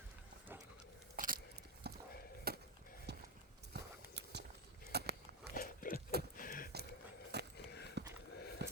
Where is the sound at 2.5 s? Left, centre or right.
Right.